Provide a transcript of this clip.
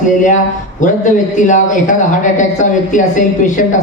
असलेल्या वृद्ध व्यक्तीला, एखादा हार्ट अटॅकचा व्यक्ती असेल, पेशंट.